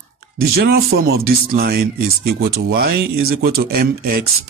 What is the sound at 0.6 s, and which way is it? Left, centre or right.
Speech, right.